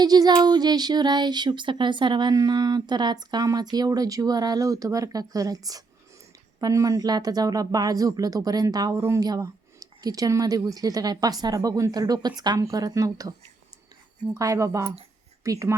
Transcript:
जिजाऊ, जय शिवराय, शुभ सकाळ सर्वांना. तर आज कामाचं एवढं जीवावर आलं होतं बरं का खरंच, पण म्हटलं आता जाऊला बाळ झोपलं तोपर्यंत आवरून घ्यावा. किचनमध्ये घुसले तर काय पसारा बघून तर डोकंच काम करत नव्हतं. मग काय बाबा, पीठ.